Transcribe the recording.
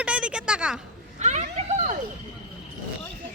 এদিকে তাকা।